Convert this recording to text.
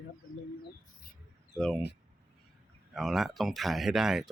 ลง เอาละต้องถ่ายให้ได้